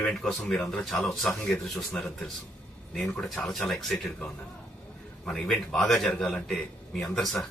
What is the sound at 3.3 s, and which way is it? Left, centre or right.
Speech, centre.